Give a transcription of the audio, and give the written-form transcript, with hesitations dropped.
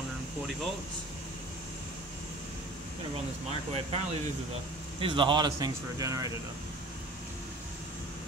140 volts. I'm gonna run this microwave. Apparently these are the hardest things for a generator to